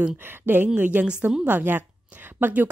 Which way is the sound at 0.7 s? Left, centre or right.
Right.